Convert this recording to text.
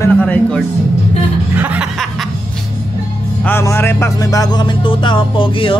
Naka-record. Ah, mga repax, may bago kaming tuta, oh, pogi, oh.